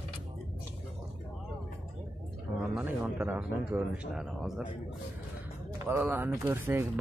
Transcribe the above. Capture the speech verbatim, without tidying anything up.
Mana yon tarafidan ko'rinishlari hozir. Bolalarni ko'rsak.